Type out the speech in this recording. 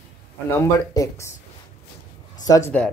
A number x such that.